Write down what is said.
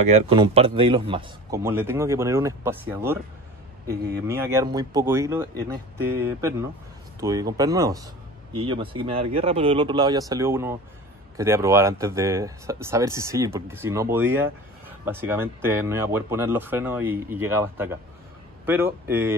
A quedar con un par de hilos más. Como le tengo que poner un espaciador, me iba a quedar muy poco hilo en este perno. Tuve que comprar nuevos. Y yo pensé que me iba a dar guerra, pero del otro lado ya salió uno que quería probar antes de saber si seguir, porque si no podía, básicamente no iba a poder poner los frenos y llegaba hasta acá. Pero